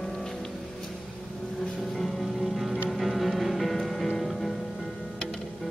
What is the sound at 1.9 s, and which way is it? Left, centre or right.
Music, centre.